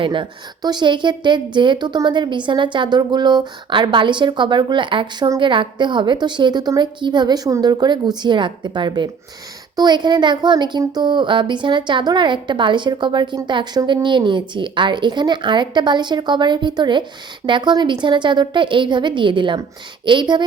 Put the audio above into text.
না। তো সেই ক্ষেত্রে যেহেতু তোমাদের বিছানার চাদরগুলো আর বালিশের কভারগুলো একসঙ্গে রাখতে হবে, তো সেহেতু তোমরা কিভাবে সুন্দর করে গুছিয়ে রাখতে পারবে। তো এখানে দেখো আমি কিন্তু বিছানার চাদর আর একটা বালিশের কভার কিন্তু একসঙ্গে নিয়ে নিয়েছি। আর এখানে আরেকটা বালিশের কভারের ভিতরে দেখো আমি বিছানা চাদরটা এইভাবে দিয়ে দিলাম। এইভাবে।